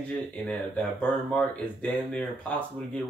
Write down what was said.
It and that burn mark is damn near impossible to get.